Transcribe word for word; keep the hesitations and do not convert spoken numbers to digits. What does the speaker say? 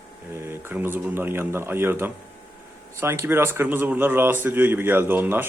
Ee, kırmızı burunların yanından ayırdım. Sanki biraz kırmızı burunları rahatsız ediyor gibi geldi onlar.